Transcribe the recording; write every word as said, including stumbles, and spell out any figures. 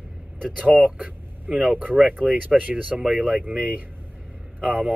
to talk, you know, correctly, especially to somebody like me. Um,